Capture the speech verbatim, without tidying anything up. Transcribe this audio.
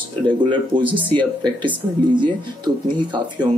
Regular poses ही आप practice कर लीजिए तो उतनी ही काफ़ी होंगे।